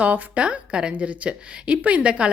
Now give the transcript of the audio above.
சாஃப்டாக கரைஞ்சிருச்சு. இப்போ இந்த